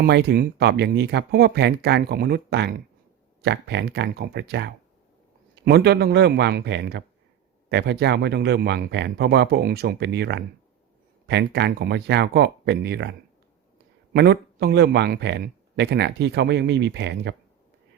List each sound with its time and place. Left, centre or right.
0.0 s speech: right